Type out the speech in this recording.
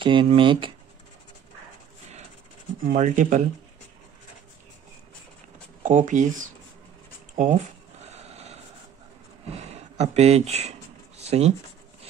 Can make multiple copies of a page. صحیح.